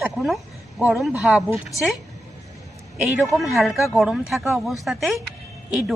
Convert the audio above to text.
এখনও গরম ভাব উঠছে। এই রকম হালকা গরম থাকা অবস্থাতেই এই।